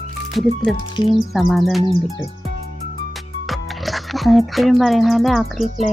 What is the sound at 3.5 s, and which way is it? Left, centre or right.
Speech, centre.